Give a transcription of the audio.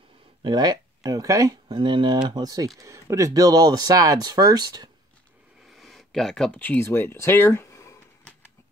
Look at that. Okay, and then let's see. We'll just build all the sides first. Got a couple cheese wedges here.